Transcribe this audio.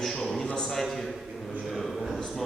Знайшов ні на сайті обласного.